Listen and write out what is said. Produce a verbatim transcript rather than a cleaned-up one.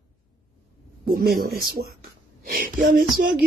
But men no swag. Ya me swag.